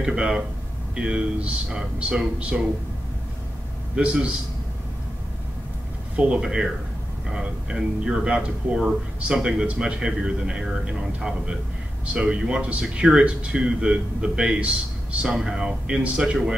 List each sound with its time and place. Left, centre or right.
0.0 s speech: centre
3.9 s speech: centre
6.1 s speech: centre